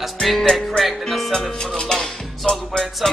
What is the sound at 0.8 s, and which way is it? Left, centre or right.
Music, centre.